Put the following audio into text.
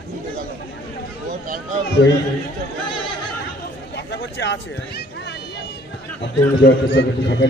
আক্রমণে যাওয়ার চেষ্টা করছে।